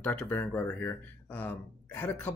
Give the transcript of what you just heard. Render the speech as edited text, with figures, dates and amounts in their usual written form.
Dr. Barengrotter here. Had a couple